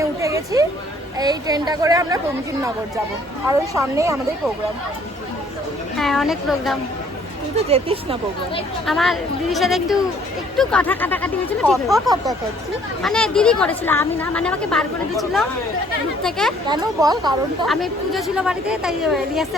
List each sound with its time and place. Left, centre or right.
0.0 s a sound: centre
1.2 s speech: centre
3.5 s speech: centre
6.0 s a woman's voice: centre
7.5 s speech: centre
8.9 s a woman's voice: centre
16.6 s speech: centre
17.7 s a woman's voice: centre